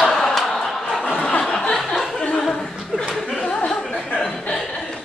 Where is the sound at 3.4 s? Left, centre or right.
Left.